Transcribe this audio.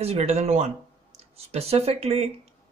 is greater than 1. Specifically,